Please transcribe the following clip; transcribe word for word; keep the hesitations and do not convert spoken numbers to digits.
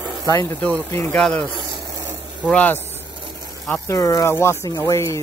Trying to do clean gutters for us after uh, washing away.